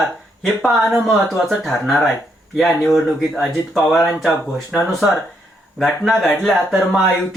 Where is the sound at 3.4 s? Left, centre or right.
Centre.